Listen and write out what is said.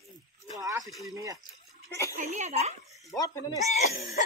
Asi tui miya. Phailiya da? Bor phainani.